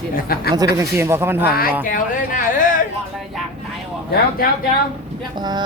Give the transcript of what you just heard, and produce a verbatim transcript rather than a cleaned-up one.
มันจะเป็นจังซี่บ่ครับมันฮ้อนบ่ แก้วเลยนะเอ้ย แก้วแก้วแก้ว ปา